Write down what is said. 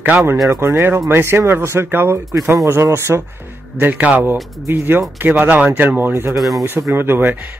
Cavo, il nero col nero, ma insieme al rosso del cavo il famoso rosso del cavo video che va davanti al monitor che abbiamo visto prima, dove